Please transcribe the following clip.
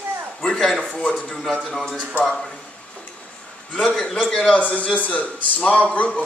We can't afford to do nothing on this property. Look at us. It's just a small group of